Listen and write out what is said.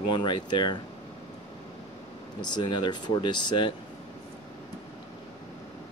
One right there. This is another 4-disc set.